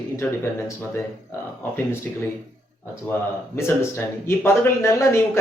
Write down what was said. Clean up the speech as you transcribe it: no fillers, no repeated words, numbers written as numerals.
ಇಂಟರ್ಡಿಪೆಂಡೆನ್ಸ್ ಮತ್ತೆ ಆಪ್ಟಿಮಿಸ್ಟಿಕ್ಲಿ ಅಥವಾ ಮಿಸ್ಅಂಡರ್ಸ್ಟ್ಯಾಂಡಿಂಗ್, ಈ ಪದಗಳನ್ನೆಲ್ಲ ನೀವು.